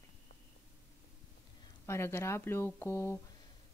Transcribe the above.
और अगर आप लोगों को।